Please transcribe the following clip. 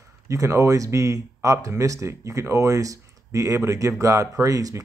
You can always be optimistic. You can always be able to give God praise.